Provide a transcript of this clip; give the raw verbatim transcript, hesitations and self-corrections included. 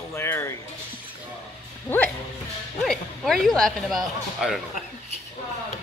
Hilarious. What? What? What are you laughing about? I don't know.